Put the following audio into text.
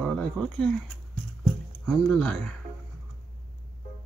Like, okay, alhamdulillah.